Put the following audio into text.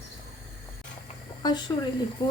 Aşureli.